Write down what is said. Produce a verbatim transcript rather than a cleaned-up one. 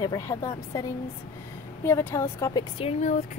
We have our headlamp settings. We have a telescopic steering wheel with